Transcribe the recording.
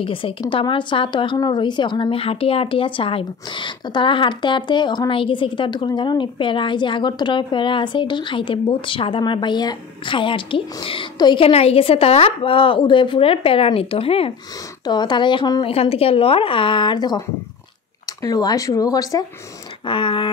গেছে, কিন্তু আমার চা তো এখনও রয়েছে। এখন আমি হাঁটিয়া হাঁটিয়া চা খাইব। তো তারা হাঁটতে হাঁটতে এখন আই গেছে কিতার দোকানে জানো নি, পেড়া, এই যে আগরতলার পেড়া আছে, এটা খাইতে বহুত স্বাদ, আমার বাইয়া খায় আর কি। তো এখানে আই গেছে তারা উদয়পুরের পেড়া নিত, হ্যাঁ। তো তারা এখন এখান থেকে লড় আর দেখো লোয়া শুরু করছে। আর।